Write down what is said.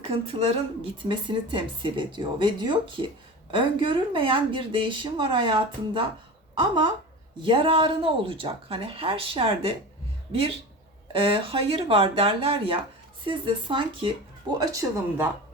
Sıkıntıların gitmesini temsil ediyor ve diyor ki öngörülmeyen bir değişim var hayatında ama yararına olacak. Hani her şerde bir hayır var derler ya, siz de sanki bu açılımda.